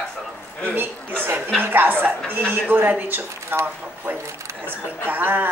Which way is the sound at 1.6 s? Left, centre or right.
Right.